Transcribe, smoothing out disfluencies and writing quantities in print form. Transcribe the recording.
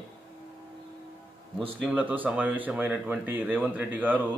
ముస్లింలతో సమావేశమైనటువంటి రేవంత్ రెడ్డి గారు.